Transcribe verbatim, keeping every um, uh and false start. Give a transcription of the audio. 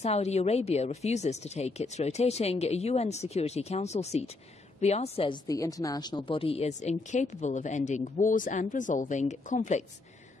Saudi Arabia refuses to take its rotating U N Security Council seat. Riyadh says the international body is incapable of ending wars and resolving conflicts.